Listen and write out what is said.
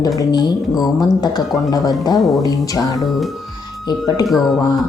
గోమంతక కొండ వద్ద ఓడించాడు. ఇప్పటి గోవా.